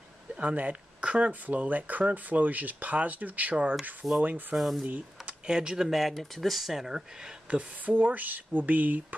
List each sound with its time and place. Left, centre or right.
0.4 s speech: right
4.6 s speech: centre
4.8 s speech: right
5.5 s speech: centre
7.4 s speech: right